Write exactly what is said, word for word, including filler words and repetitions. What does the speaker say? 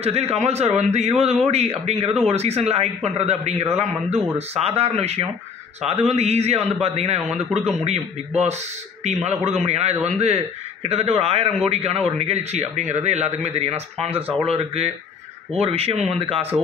பட்சத்தில் கமல் சார் வந்து இருபது கோடி அப்படிங்கிறது ஒரு சீசனில் ஹைக் பண்ணுறது அப்படிங்கிறதெல்லாம் வந்து ஒரு சாதாரண விஷயம். ஸோ அது வந்து ஈஸியாக வந்து பார்த்தீங்கன்னா இவங்க வந்து கொடுக்க முடியும், பிக் பாஸ் டீமால் கொடுக்க முடியும். ஏன்னா இது வந்து கிட்டத்தட்ட ஒரு ஆயிரம் கோடிக்கான ஒரு நிகழ்ச்சி அப்படிங்கிறது எல்லாத்துக்குமே தெரியும். ஏன்னா ஸ்பான்சர்ஸ் அவ்வளோ இருக்குது, ஒவ்வொரு விஷயமும் வந்து காசு.